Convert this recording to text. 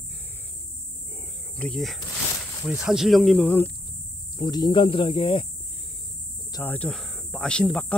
우리 산신령님은 우리 인간들에게 자, 저 맛있는.